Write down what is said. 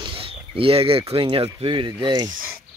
Yeah, I gotta clean out the poo today.